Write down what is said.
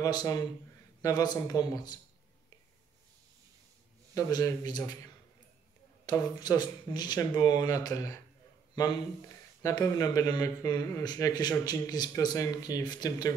Na waszą pomoc. Dobrze, widzowie. To dzisiaj było na tyle. Na pewno będą jakieś odcinki z piosenki w tym tygodniu.